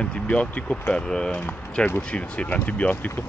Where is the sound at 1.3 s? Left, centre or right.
Left.